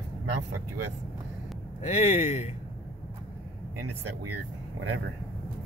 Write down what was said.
Mouth fucked you with. Hey. And it's that weird whatever.